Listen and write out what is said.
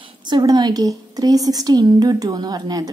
So ഇവിടെ നോക്കിയേ, 360 into 2 എന്ന് പറഞ്ഞാൽ എത്ര?